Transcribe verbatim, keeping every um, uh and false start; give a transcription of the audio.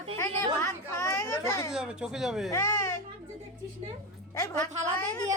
এই নে, ভাত খাওয়া হয়ে গেছে। চোখে যাবে, চোখে যাবে। এই, এই ভাত থালাতে দিয়ে।